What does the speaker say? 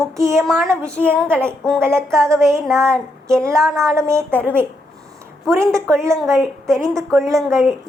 முக்கியமான விஷயங்களை உங்களுக்காகவே நான் எல்லா நாளுமே தருவேன். புரிந்து கொள்ளுங்கள், தெரிந்து கொள்ளுங்கள்.